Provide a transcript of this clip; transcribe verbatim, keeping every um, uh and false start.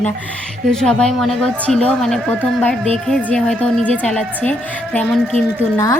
না। তো সবাই মনে করছিল মানে প্রথমবার দেখে যে হয়তো নিজে চালাচ্ছে, তেমন কিন্তু না।